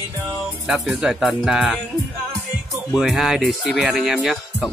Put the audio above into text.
Đáp tuyến giải tần là 12 decibel anh em nhé, cộng.